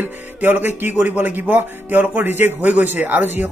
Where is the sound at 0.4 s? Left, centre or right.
Right.